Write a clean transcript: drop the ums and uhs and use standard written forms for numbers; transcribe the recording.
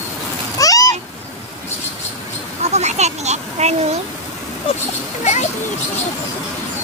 Apa mak chat ni? Ani.